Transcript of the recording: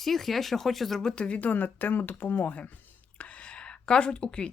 Всіх я ще хочу зробити відео на тему допомоги. Кажуть, у квітні.